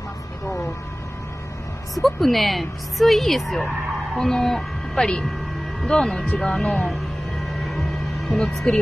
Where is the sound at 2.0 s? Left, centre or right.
Centre.